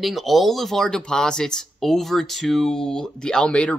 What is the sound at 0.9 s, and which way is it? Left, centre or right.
Speech, centre.